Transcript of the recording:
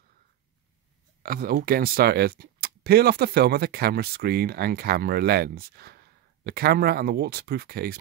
Oh, getting started. Peel off the film of the camera screen and camera lens. The camera and the waterproof case.